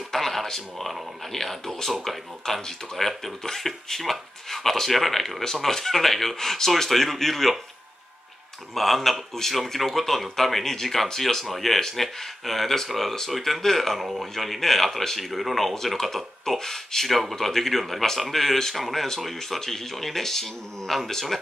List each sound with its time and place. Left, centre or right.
0.1 s speech: centre
2.4 s speech: centre
3.0 s speech: centre
8.7 s speech: centre
11.4 s speech: centre